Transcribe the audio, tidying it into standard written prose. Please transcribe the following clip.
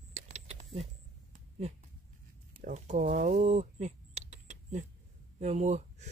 នេះនេះដល់កអូនេះនេះនេះមួយ។